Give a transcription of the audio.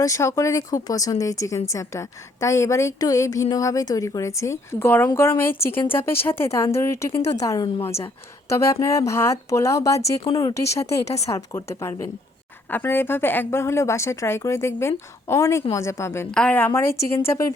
সকলেরই খুব পছন্দ এই চিকেন চাপটা, তাই এবারে একটু এই ভিন্নভাবেই তৈরি করেছি। গরম গরম এই চিকেন চাপের সাথে তান্দুরি রুটি কিন্তু দারুণ মজা। তবে আপনারা ভাত, পোলাও বা যে কোনো রুটির সাথে এটা সার্ভ করতে পারবেন। আপনারা এভাবে একবার হলেও বাসায় ট্রাই করে দেখবেন, অনেক মজা পাবেন। আর আমার এই চিকেন চাপের